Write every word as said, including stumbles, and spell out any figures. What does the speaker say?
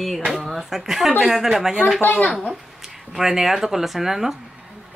Amigos, acá empezando la mañana un poco renegando con los enanos.